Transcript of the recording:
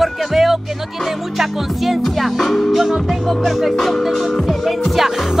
Porque veo que no tiene mucha conciencia. Yo no tengo perfección, tengo excelencia.